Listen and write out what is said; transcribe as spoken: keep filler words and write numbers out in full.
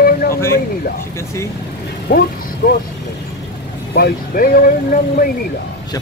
Ng Maynila. Okay, As you can see. Boots Cosme, Vice Mayor ng Maynila. Siya.